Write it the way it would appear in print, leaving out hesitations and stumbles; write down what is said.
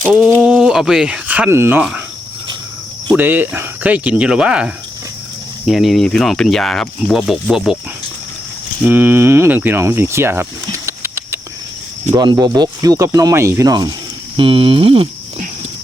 โอ้เอาไปคั่นเนาะ ผู้ใดเคยกินอยู่หรอวะ เนี่ยนี่นี่พี่น้องเป็นยาครับ บัวบกบัวบก เรื่องพี่น้องมันเป็นเขี้ยครับ ดอนบัวบกอยู่กับหน่อไม้พี่น้อง